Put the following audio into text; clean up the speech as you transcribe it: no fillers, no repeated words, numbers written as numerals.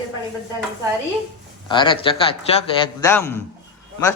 પાણી બધાની સારી. અરે ચકાચક એકદમ મસ્ત.